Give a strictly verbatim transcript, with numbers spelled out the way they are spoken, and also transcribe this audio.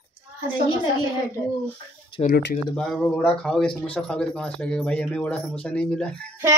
नहीं लगी है भूख। चलो ठीक है, तो बाबा वड़ा खाओगे समोसा खाओगे तो कहाँ से लगेगा भाई, हमें वड़ा समोसा नहीं मिला।